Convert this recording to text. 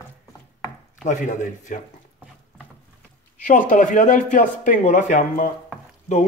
la Philadelphia. Sciolta la Philadelphia, spengo la fiamma, do